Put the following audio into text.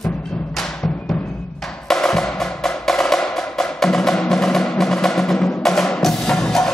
(no speech)